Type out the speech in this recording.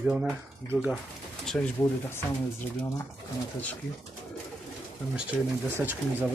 Zrobione. Druga część budy tak samo jest zrobiona, kanapeczki. Tam jeszcze jednej deseczki mi zabrakło.